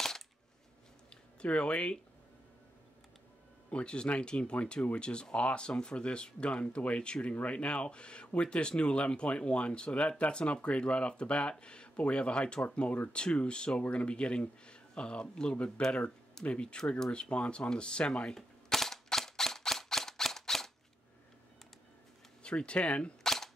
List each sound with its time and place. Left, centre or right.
1.1 s a sound: left
3.7 s speech: left
18.7 s cap gun: centre
22.4 s speech: left
23.2 s cap gun: centre